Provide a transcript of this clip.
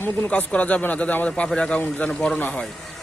এমন কোনো কাজ করা যাবে না যাতে আমাদের পাপের অ্যাকাউন্ট যেন বড় না হয়।